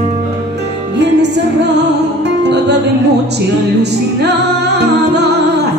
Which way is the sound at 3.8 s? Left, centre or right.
Right.